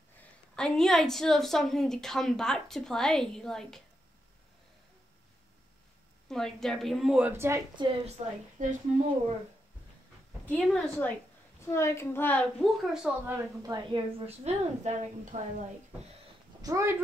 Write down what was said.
I knew I'd still have something to come back to play, like there'd be more objectives, like there's more gamers, like, so I can play like Walker Assault, then I can play Heroes vs Villains, then I can play like Droid.